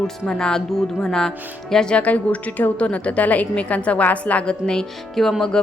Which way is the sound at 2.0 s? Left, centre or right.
Left.